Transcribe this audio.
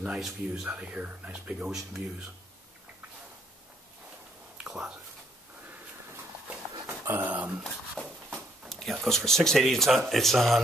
Nice views out of here. Nice big ocean views. Closet. Yeah, it goes for $680. It's on.